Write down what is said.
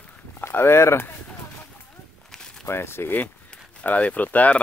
A ver. Pues sí, para disfrutar.